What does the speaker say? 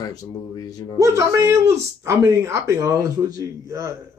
Types of movies, you know. Which, I mean, it was. I mean, I'll be honest with you.